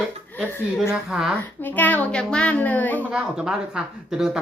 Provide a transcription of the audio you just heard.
FC ด้วยนะคะ ไม่กล้าออกจากบ้านเลย ไม่กล้าออกจากบ้านเลยค่ะ จะเดินต